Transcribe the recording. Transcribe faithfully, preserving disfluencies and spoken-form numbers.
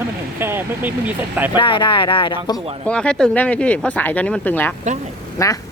ให้มันเห็นแค่ไม่ไม่ไม่มีเส้นสายไฟ ได้ได้ได้ได้ผม บางตัวนะ ผมเอาแค่ตึงได้ไหมพี่ เพราะสายตอนนี้มันตึงแล้ว ได้ นะ